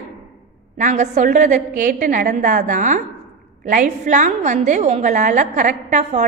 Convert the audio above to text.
நாங்கள் சொல்கிறத கேட்டு நடந்தாதான் லைஃப் லாங் வந்து உங்களால் கரெக்டாக ஃபாலோ.